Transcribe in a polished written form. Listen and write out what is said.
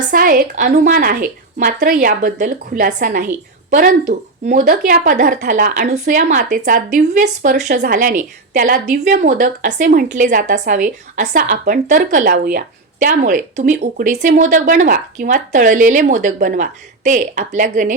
असा एक अनुमान आहे, मात्र याबद्दल खुलासा नाही. परंतु मोदक या पदार्थाला अनुसूया मातेचा दिव्य स्पर्श झाल्याने त्याला दिव्य मोदक असे म्हटले जात असावे, असा आपण तर्क लावूया. त्यामुळे तुम्ही उकडीचे मोदक बनवा किंवा तळलेले मोदक बनवा, ते आपल्या गणेश.